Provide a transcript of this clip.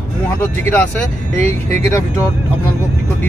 মোৰ হাতত যিকেইটা আছে সেইকেইটাৰ ভিতৰত আপোনালোকক টিকট দি।